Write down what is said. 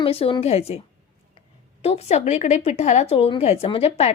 मिसळून घ्यायचे. तूप सगळीकडे पिठाला चोळून घ्यायचं, म्हणजे.